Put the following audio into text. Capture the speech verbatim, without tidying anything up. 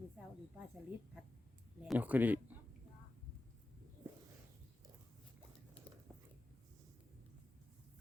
มื้อเช้านี่ปลาสลิดผัด ยกขึ้นอีก